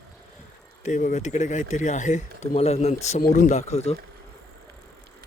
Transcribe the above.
ते बघा, तिकडे काहीतरी आहे, तुम्हाला नंतर समोरून दाखवतो.